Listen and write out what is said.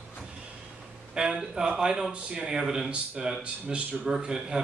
And I don't see any evidence that Mr. Birkett had